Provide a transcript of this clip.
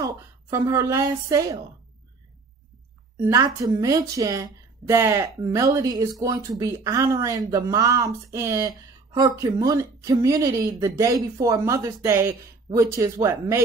From her last sale. Not to mention that Melody is going to be honoring the moms in her community the day before Mother's Day, which is what, May